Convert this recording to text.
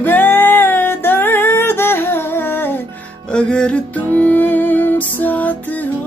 बेदर्द है अगर तुम साथ हो।